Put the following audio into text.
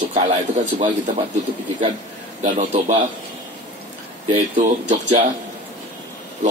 Kala itu kan semua kita waktu itu pikirkan Danau Toba, yaitu Jogja,